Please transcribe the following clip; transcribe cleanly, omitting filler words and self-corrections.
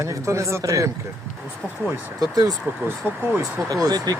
Ніхто не затримки. Успокойся. То ти успокойся. Успокойся. Успокойся.